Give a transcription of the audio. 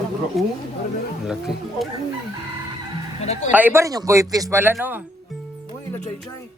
Laki. Ay, iba rin yung koi fish pala, no? Uy, la jay jay.